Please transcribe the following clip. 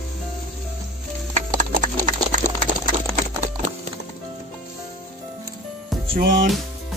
Tichuan.